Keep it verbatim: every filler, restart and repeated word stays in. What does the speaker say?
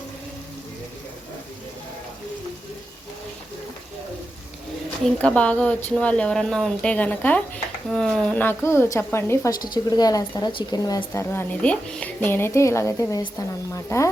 ఇంకా బాగా వచ్చిన వాళ్ళు ఎవరన్నా ఉంటే గనక నాకు చెప్పండి. ఫస్ట్ చిక్కుడుకాయలు వేస్తారా చికెన్ వేస్తారా అనేది. నేనైతే ఇలాగైతే వేస్తాను అనమాట.